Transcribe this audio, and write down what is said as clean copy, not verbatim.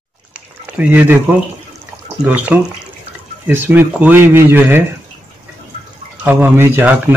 तो ये देखो दोस्तों, इसमें कोई भी जो है अब हमें झाग।